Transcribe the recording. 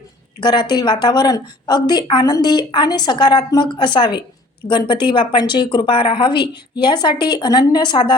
घरातील वातावरण अगदी आनंदी आणि सकारात्मक असावे. गणपती बाप्पांची कृपा राहावी यासाठी अनन्यसाधारण.